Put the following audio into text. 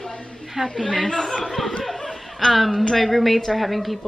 Happiness. My roommates are having people